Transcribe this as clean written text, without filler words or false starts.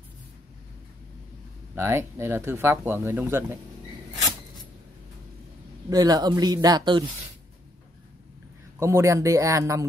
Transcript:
Đấy, đây là thư pháp của người nông dân đấy. Đây là âm ly đa tơn. Có model DA5000.